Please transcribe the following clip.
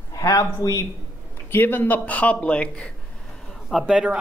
Have we given the public a better